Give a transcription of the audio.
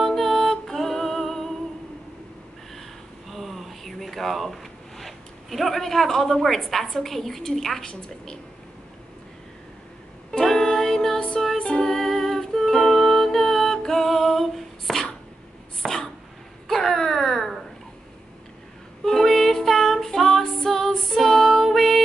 Ago. Oh, here we go. If you don't really have all the words, that's okay. You can do the actions with me. Dinosaurs lived long ago. Stomp, stomp, grrr. We found fossils, so we